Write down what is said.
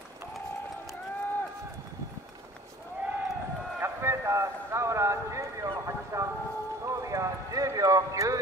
100m 菅原10秒83、東宮10秒。